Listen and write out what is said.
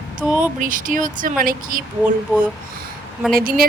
তো বৃষ্টি হচ্ছে, মানে কি বলবো, মানে দিনের।